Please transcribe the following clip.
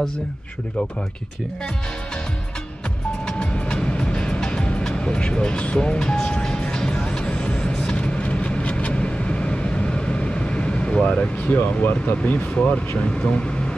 Deixa eu ligar o carro aqui. Vou tirar o som. O ar aqui, ó, o ar tá bem forte, ó, então